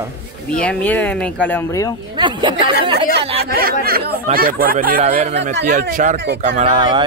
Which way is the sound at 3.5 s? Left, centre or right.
Right.